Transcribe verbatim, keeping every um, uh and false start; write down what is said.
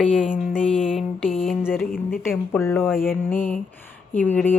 అయింది, ఏంటి, ఏం జరిగింది టెంపుల్లో, అవన్నీ ఈ వీడియో.